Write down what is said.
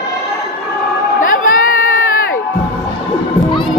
Давай!